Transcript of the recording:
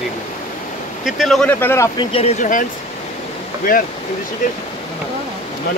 कितने लोगों ने पहले राफ्टिंग किया? Raise your hands. Where? In Rishikesh?